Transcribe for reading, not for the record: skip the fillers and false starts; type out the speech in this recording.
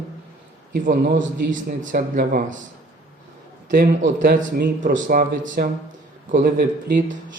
і воно здійсниться для вас. Тим Отець мій прославиться, коли ви плід